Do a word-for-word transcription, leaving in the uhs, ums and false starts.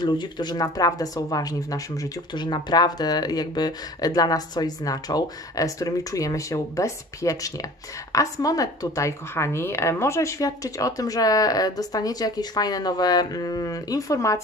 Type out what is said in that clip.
Ludzi, którzy naprawdę są ważni w naszym życiu, którzy naprawdę jakby dla nas coś znaczą, z którymi czujemy się bezpiecznie. As monet tutaj, kochani, może świadczyć o tym, że dostaniecie jakieś fajne nowe mm, informacje,